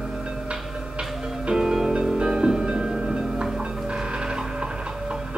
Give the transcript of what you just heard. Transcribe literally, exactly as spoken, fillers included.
(no speech)